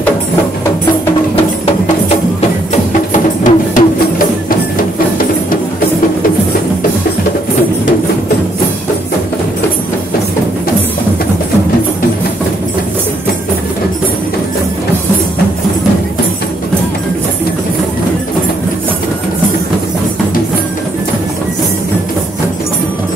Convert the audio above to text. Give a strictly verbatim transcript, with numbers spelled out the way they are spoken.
(no speech)